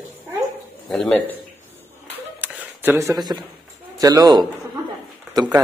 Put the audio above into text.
Helmet. चलो चलो चलो चलो, तुम कहाँ?